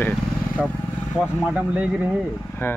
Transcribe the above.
तब पोस्टमार्टम ले रहे। हाँ।